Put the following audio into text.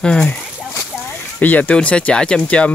Bây giờ tôi sẽ chở chôm chôm.